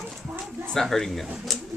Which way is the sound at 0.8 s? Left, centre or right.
Centre.